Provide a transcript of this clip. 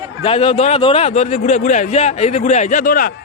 যা যা, দৌড়া দৌড়া দৌড়ে, ঘুরে ঘুরে আয়, যা, এই ঘুরে আয়, যা দৌড়া।